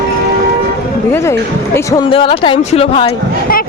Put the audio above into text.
ঠিক আছে, এই সন্ধেবেলা টাইম ছিল ভাই।